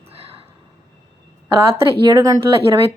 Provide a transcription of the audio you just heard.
రాత్రి 7 గంటల 20.